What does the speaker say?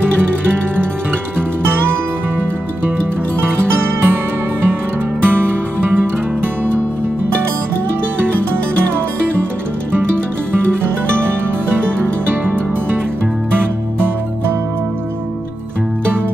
(no speech)